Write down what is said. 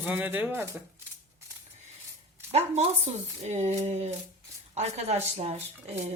Ozan ödevi vardı. Ben mahsus arkadaşlar.